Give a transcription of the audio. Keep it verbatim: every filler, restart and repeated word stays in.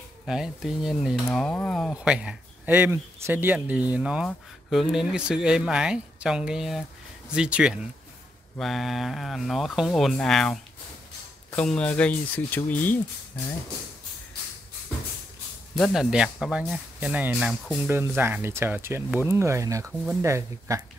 Đấy, tuy nhiên thì nó khỏe, êm. Xe điện thì nó hướng đến cái sự êm ái trong cái di chuyển và nó không ồn ào, không gây sự chú ý. Đấy. Rất là đẹp các bác nhé. Cái này làm khung đơn giản để chở chuyện bốn người là không vấn đề gì cả.